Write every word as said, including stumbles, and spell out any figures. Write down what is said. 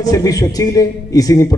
Servicio a Chile y sin importar.